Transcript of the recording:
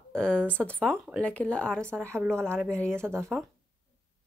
صدفة، لكن لا أعرف صراحة باللغة العربية هي صدفة.